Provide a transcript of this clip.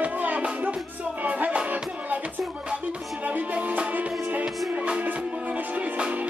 The week so long, hey, feeling like a tumor, got me wishing every day Saturdays came sooner. There's people in the streets.